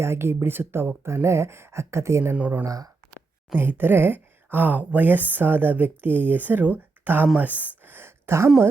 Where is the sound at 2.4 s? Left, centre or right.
Right.